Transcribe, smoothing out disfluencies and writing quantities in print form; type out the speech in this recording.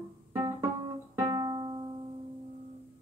(no speech)